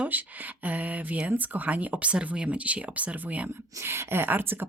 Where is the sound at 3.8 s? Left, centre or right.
Right.